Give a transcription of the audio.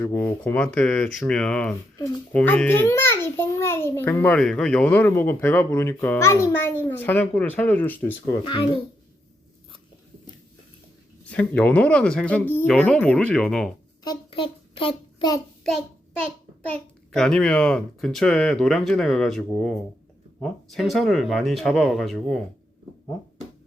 그리고 곰한테 주면 응. 곰이 아, 100마리, 100마리, 100마리. 100마리. 그럼 연어를 먹으면 배가 부르니까 많이, 많이, 많이. 사냥꾼을 살려줄 수도 있을 것 같은데. 많이. 연어라는 생선, 연어 모르지, 연어. 100, 100, 100, 100, 100, 100, 100. 아니면 근처에 노량진에 가가지고 어? 생선을 많이 잡아와가지고 어?